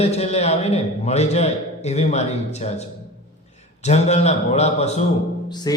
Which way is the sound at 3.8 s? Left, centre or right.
Left.